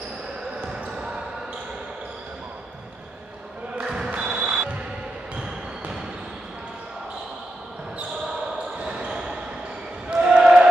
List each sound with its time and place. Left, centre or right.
0.7 s basketball bounce: centre
3.8 s basketball bounce: centre
4.1 s music: centre
8.7 s basketball bounce: right